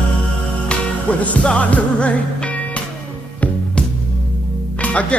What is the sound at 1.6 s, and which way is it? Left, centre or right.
Music, left.